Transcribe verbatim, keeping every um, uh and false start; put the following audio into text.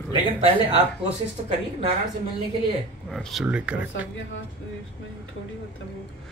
लेकिन पहले आप कोशिश तो करिए नारायण से मिलने के लिए। Absolutely correct. सबके हाथ इसमें थोड़ी होता वो।